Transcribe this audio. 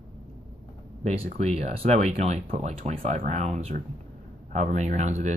Basically, so that way you can only put like 25 rounds or however many rounds it is.